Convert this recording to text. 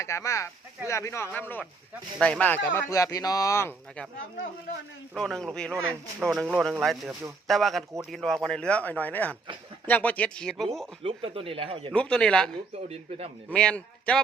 กะมาเพื่อพี่น้องน้ำโลดได้มากะมาเพื่อพี่น้องนะครับ โลหนึ่งลูกพี่โลหนึ่งโลหนึ่งโลหนึ่งหลายเติบอยู่ แต่ว่ากันขูดดินออกมาในเหลือหน่อยๆเนี่ยหั่นยังพอ7 ขีดบ่บุ ลุบแต่ตัวนี้แหละเฮาเย็น รูปตัวนี้ล่ะ ลุบตัวเอาดินไปนำนี่ แมนจะว่า